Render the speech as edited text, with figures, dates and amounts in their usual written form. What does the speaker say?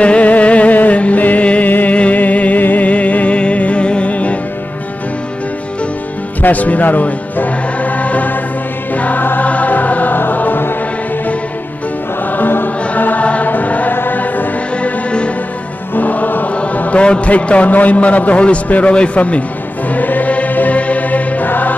Me. Cast me not away. Don't take the anointment of the Holy Spirit away from me.